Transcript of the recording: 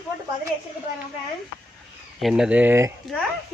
போட்டு குதிரை வச்சிருக்கு பாருங்க ஃப்ரெண்ட்ஸ். என்னது?